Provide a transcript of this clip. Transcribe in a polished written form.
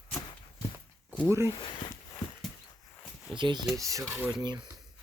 Кури яєць сьогодні.